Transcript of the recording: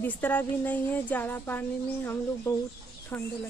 बिस्तरा भी नहीं है, जाड़ा पानी में हम लोग बहुत ठंड।